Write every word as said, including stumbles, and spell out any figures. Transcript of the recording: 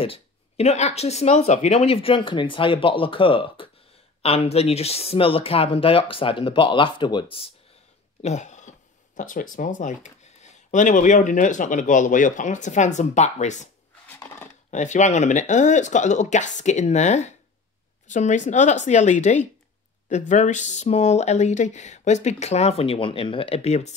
You know what it actually smells of? You know when you've drunk an entire bottle of Coke and then you just smell the carbon dioxide in the bottle afterwards? Ugh, that's what it smells like. Well, anyway, we already know it's not gonna go all the way up. I'm gonna have to find some batteries. If you hang on a minute. Oh, it's got a little gasket in there for some reason. Oh, that's the L E D. The very small L E D. Where's Big Clive when you want him? I'd be able to